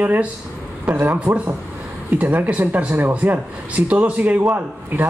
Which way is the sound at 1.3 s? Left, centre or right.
Right.